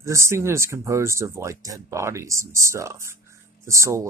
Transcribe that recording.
This thing is composed of, like, dead bodies and stuff. The soul.